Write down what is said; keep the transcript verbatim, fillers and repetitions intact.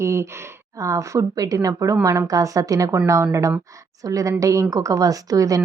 Food పెట్టినప్పుడు మనం కాస్త తినకుండా ఉండడం, సో లేదంటే ఇంకొక వస్తువు ఏదైనా.